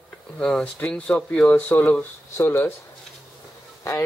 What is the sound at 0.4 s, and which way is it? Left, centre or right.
Speech, centre.